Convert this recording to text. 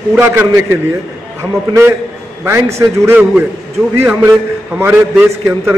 पूरा करने के लिए हम अपने बैंक से जुड़े हुए जो भी हमारे देश के अंतर्गत।